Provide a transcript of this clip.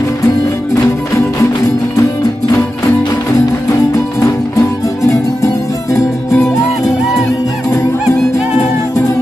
(no speech)